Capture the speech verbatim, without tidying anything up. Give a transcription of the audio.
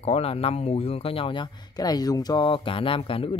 Có là năm mùi hương khác nhau nhá. Cái này dùng cho cả nam cả nữ.